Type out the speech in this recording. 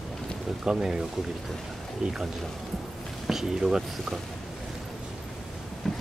これ画面を横切りたい。いい感じだ。黄色が通過。